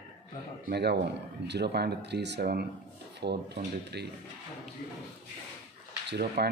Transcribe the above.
Mega ohm 0.37423 0.